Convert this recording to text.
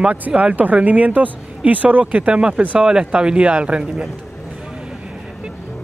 altos rendimientos y sorgos que están más pensados a la estabilidad del rendimiento.